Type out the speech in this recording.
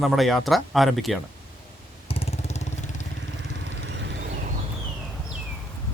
നമ്മുടെ യാത്ര ആരംഭിക്കുകയാണ്.